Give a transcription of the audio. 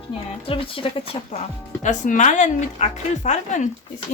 Nie. Zrobić się taka ciapa. Das Malen mit Acrylfarben ist.